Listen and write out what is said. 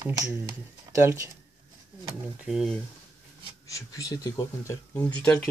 Du talc. Donc je sais plus c'était quoi comme talc. Donc du talc.